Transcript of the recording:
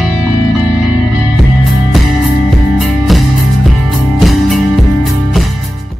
(no speech)